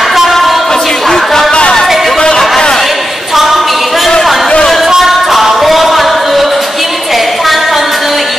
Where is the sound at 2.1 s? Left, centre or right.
Left.